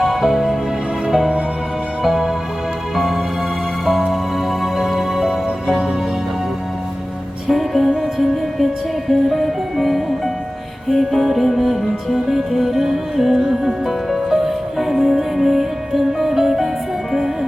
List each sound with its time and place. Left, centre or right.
0.0 s music: centre
2.0 s music: centre
4.6 s music: centre
5.6 s music: right
7.4 s music: centre